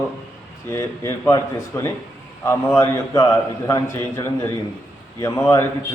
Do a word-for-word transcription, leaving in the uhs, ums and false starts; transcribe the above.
ఏ- ఏర్పాటు చేసుకొని ఆ అమ్మవారి యొక్క విగ్రహాన్ని చేయించడం జరిగింది. ఈ అమ్మవారికి.